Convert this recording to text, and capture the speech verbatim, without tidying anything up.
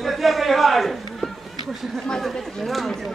Эстафета играет.